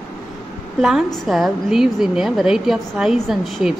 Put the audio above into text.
Plants have leaves in a variety of size and shapes.